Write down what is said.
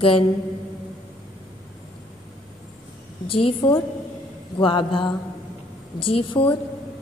Gun. G for guava. G for.